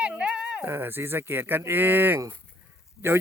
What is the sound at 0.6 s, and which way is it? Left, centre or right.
Speech, right.